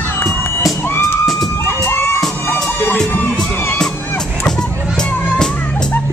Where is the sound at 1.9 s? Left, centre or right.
Left.